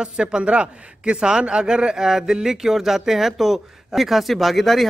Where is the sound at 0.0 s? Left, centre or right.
Centre.